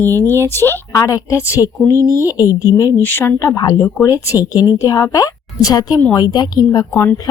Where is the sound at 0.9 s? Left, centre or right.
Left.